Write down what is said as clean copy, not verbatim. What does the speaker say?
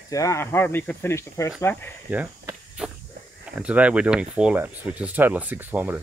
Yeah, I hardly could finish the first lap. Yeah. And today we're doing 4 laps, which is a total of 6 kilometres.